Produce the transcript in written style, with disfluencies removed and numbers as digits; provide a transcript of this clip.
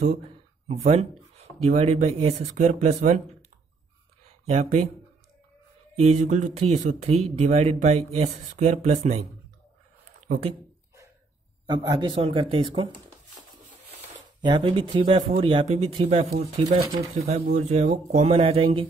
So 1 divided by s square plus 1, यहाँ पे a is equal to 3 है, so 3 divided by s square plus 9। Okay, अब आगे solve करते हैं इसको। यहाँ पे भी 3/4, यहाँ पे भी 3/4, 3/4, 3/4 जो है वो कॉमन आ जाएंगे।